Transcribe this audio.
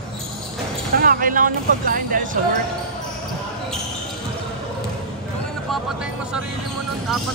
Tanga, kailangan ng pagkain dahil sa work. Kung napapatay mo sarili mo nun, apat.